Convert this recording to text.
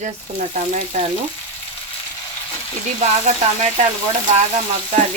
చేసుకున్న టమాటాలు, ఇది బాగా టమాటాలు కూడా బాగా మగ్గాలి.